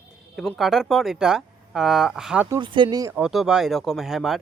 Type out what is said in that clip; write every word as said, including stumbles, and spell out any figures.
এবং কাটার পর এটা হাতুড় শ্রেণী অথবা এরকম হ্যামার।